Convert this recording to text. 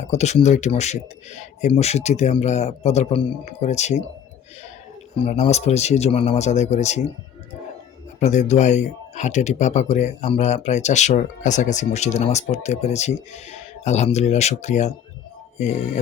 কত সুন্দর একটি মসজিদ। এই মসজিদটিতে আমরা পদার্পণ করেছি, আমরা নামাজ পড়েছি, জুমার নামাজ আদায় করেছি। আপনাদের দোয়ায় হাঁটি হাঁটি পা পা করে আমরা প্রায় 400 কাছাকাছি মসজিদে নামাজ পড়তে পেরেছি। আলহামদুলিল্লাহ, শুক্রিয়া।